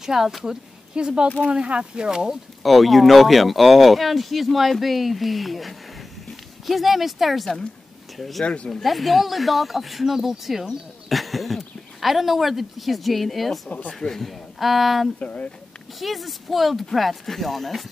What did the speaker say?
Childhood. He's about 1.5 year old. Oh, you know him. Oh. And he's my baby. His name is Tarzan. Tarzan. That's the only dog of Chernobyl 2. I don't know where his Jane is. He's a spoiled brat, to be honest.